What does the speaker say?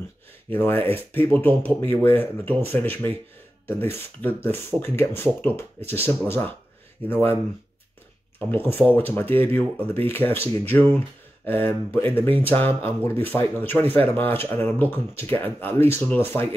You know, if people don't put me away and they don't finish me, then they're fucking getting fucked up. It's as simple as that. You know, I'm looking forward to my debut on the BKFC in June. But in the meantime, I'm going to be fighting on the 23rd of March, and then I'm looking to get at least another fight.